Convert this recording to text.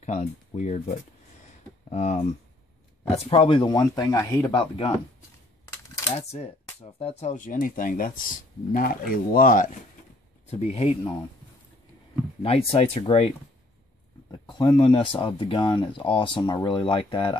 Kind of weird, but that's probably the one thing I hate about the gun. That's it. So if that tells you anything, that's not a lot to be hating on. Night sights are great. The cleanliness of the gun is awesome. I really like that.